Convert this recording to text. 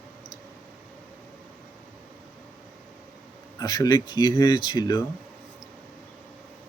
আসলে কি হয়েছিল?